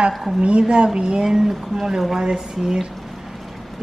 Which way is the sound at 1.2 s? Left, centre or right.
Centre.